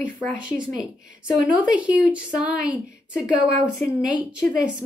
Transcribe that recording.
Refreshes me. So another huge sign to go out in nature this